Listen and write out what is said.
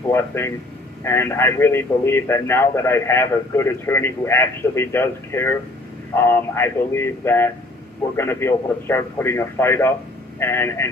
Blessing. And I really believe that now that I have a good attorney who actually does care, I believe that we're going to be able to start putting a fight up and